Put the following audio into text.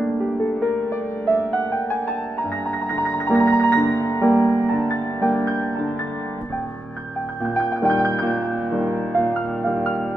(no speech)